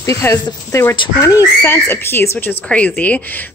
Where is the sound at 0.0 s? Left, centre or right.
Left.